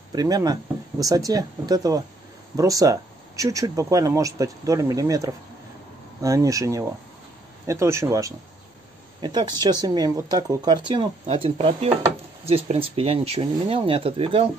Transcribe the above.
Примерно в высоте вот этого бруса. Чуть-чуть, буквально, может быть, доля миллиметров ниже него. Это очень важно. Итак, сейчас имеем вот такую картину. Один пропил. Здесь, в принципе, я ничего не менял, не отодвигал.